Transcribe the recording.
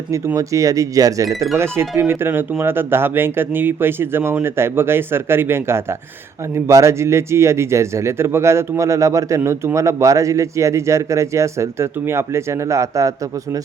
तुमची यादी जाहीर झाली. तर बघा शेतकरी मित्रांनो, तुम्हाला आता 10 बँकातनी पैसे जमा होण्यात आहे. बघा, हे सरकारी बँक आता आणि 12 जिल्ह्याची यादी जाहीर झाली. तर बघा, आता तुम्हाला लाभार्थ्यांनो, तुम्हाला 12 जिल्ह्याची यादी जाहीर करायची असेल तर तुम्ही आपल्या चॅनलला आतापासूनच.